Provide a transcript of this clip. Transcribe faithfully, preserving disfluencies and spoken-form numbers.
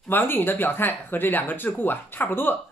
王定宇的表态和这两个智库啊差不多。